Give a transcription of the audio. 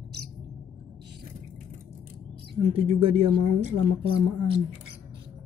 Nanti juga dia mau lama-kelamaan.